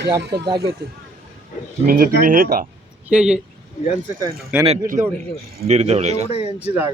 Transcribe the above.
हे आमच्या जागेत आहे. म्हणजे तुम्ही हे का? हे हे. यांचं काय नाव? नाही नाही, बिरदवडे का? यांची जागा.